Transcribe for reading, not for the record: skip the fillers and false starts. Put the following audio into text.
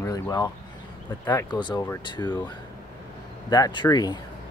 Really well, but that goes over to that tree.